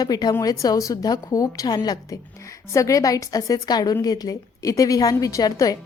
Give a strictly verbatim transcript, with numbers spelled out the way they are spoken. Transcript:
पिठामुळे चवसुद्धा खूप छान लागते. सगळे बाईट्स असेच काढून घेतले. इथे विहान विचारतोय.